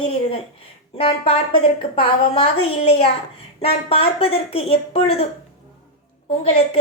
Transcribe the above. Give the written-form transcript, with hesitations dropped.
நான் பார்ப்பதற்கு பாவமாக இல்லையா? நான் பார்ப்பதற்கு எப்பொழுதும் உங்களுக்கு